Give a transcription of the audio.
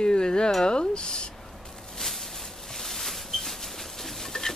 Two of those.